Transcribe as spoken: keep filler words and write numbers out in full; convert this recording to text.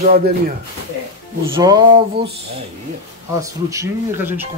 Geladeirinha. É. Os ovos, Aí. As frutinhas que a gente